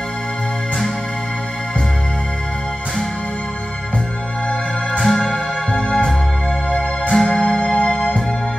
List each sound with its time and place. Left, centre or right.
5.0 s music: centre
5.8 s music: left